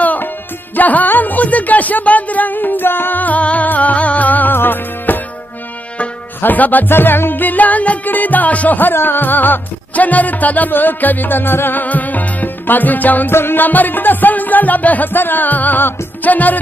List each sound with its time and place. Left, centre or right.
0.0 s music: left
6.4 s music: left
13.3 s music: left